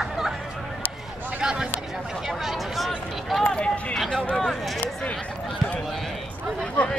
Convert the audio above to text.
I got this. I can turn my camera. I know where he is.